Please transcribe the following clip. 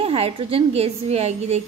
Hydrogen gas भी आएगी। देखिए।